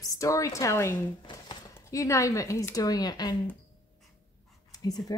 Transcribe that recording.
Storytelling, you name it, he's doing it. And he's a very